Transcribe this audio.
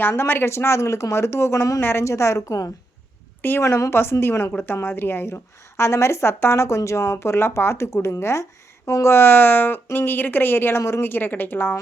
அந்த மாதிரி கிடச்சுன்னா அதுங்களுக்கு மருத்துவ குணமும் நிறைஞ்சதாக இருக்கும், தீவனமும் பசுந்தீவனம் கொடுத்த மாதிரி ஆயிரும். அந்த மாதிரி சத்தான கொஞ்சம் பொருளாக பார்த்து கொடுங்க. நீங்கள் இருக்கிற ஏரியாவில் முருங்கைக்கீரை கிடைக்கலாம்.